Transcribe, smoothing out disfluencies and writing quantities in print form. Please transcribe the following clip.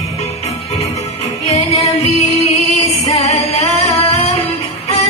Ya Nabi salam.